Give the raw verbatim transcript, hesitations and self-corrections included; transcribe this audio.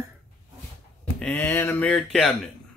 And a mirrored cabinet.